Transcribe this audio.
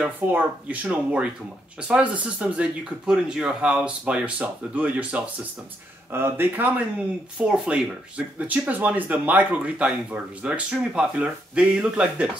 Therefore, you shouldn't worry too much. As far as the systems that you could put into your house by yourself, the do-it-yourself systems, they come in four flavors. The cheapest one is the microgrid tie inverters. They're extremely popular. They look like this.